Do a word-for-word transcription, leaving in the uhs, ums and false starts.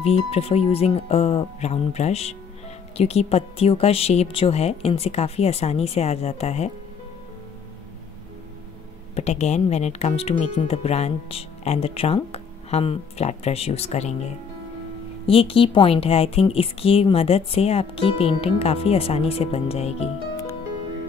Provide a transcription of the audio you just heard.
We prefer using a round brush क्योंकि पत्तियों का शेप जो है इनसे काफ़ी आसानी से आ जाता है। But again when it comes to making the branch and the trunk, हम flat brush use करेंगे। ये की पॉइंट है, I think इसकी मदद से आपकी पेंटिंग काफ़ी आसानी से बन जाएगी।